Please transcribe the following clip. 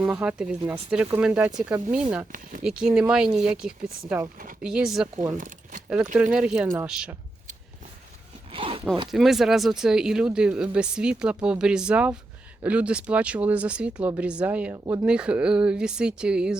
Вимагати від нас. Це рекомендації Кабміна, який не має ніяких підстав. Є закон. Електроенергія наша. От. І ми зараз оце і люди без світла пообрізав, люди сплачували за світло, обрізає. Одних вісить із